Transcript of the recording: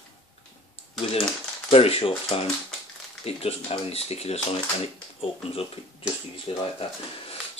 Within a very short time, it doesn't have any stickiness on it, and it opens up just easily like that.